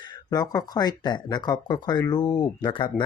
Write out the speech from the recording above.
เราก็ค่อยแตะนะครับค่อยๆลูบนะครับนะ